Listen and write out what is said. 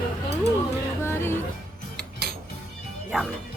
Yum.